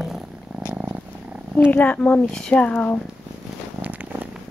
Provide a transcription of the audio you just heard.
You like Mommy's shawl.